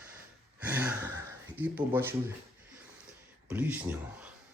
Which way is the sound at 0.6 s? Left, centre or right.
Centre.